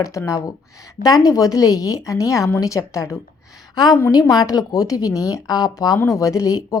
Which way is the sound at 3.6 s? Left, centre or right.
Left.